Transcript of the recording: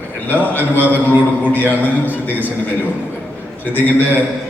എല്ലാ അനുവാദങ്ങളോടും കൂടിയാണ് സിദ്ദിഖ് സിനിമയിൽ വന്നത്. സിദ്ദിഖിന്റെ